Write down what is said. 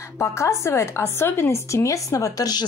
Показывает особенности местного торжества.